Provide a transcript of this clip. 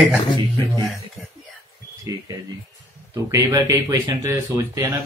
ठीक है, ठीक है, ठीक है जी। तो कई बार कई पेशेंट सोचते हैं ना।